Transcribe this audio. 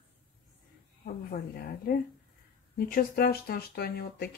Обваляли. Ничего страшного, что они вот такие.